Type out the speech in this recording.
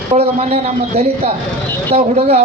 ಒಳಗೆ ಮೊನ್ನೆ ನಮ್ಮ ದಲಿತ ಹುಡುಗ.